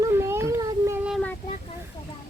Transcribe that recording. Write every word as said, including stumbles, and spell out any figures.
ಮೇಲೆ ಹೋದ್ಮೇಲೆ ಮಾತ್ರ ಕಾಣಿಸ್ತದ.